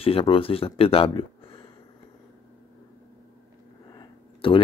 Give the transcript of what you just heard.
Já para vocês da PW. Então ele